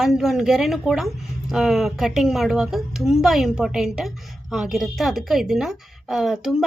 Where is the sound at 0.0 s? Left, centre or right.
Centre.